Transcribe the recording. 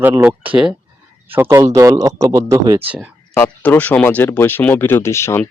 লক্ষ্যে সকল দল ঐক্যবদ্ধ হয়েছে। ছাত্র সমাজের বৈষম্যবিরোধী শান্তি।